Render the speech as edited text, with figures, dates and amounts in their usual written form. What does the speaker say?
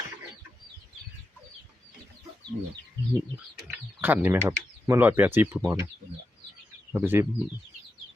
คันนี่ไหมครับ มัน 180 พุ้นบ่นะ 180